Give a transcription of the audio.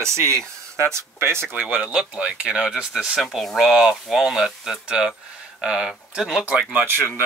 See, that's basically what it looked like, you know, just this simple raw walnut that didn't look like much. And